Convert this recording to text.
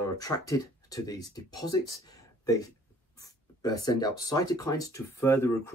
Are attracted to these deposits. They send out cytokines to further recruit.